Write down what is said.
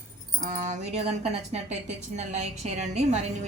Video కనుక నచ్చినట్టయితే చిన్న లైక్, షేర్ అండి. మరిన్ని.